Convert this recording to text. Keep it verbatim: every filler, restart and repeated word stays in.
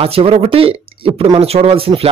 ఆ చివర ఒకటి, ఇప్పుడు మనం చూడవలసిన.